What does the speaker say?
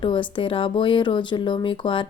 వస్తే రాబోయే రోజుల్లో మీకు.